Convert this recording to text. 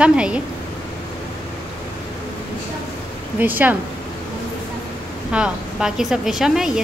है ये विषम, हाँ बाकी सब विषम है, ये।